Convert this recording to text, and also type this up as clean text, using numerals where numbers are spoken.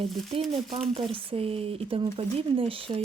Дитини, памперси і тому подібне, що